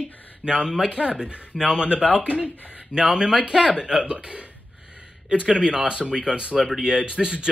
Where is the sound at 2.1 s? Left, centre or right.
Right.